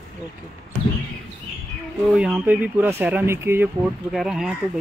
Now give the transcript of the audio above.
Okay, तो यहाँ पे भी पूरा सेरामिक के ये पोर्ट वगैरह हैं। तो।